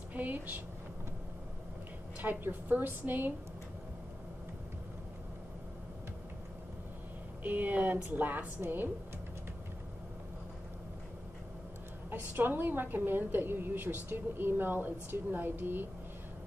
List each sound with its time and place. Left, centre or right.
0.1 s a sound: right
2.1 s a woman's voice: right
7.4 s a woman's voice: right
12.1 s a woman's voice: right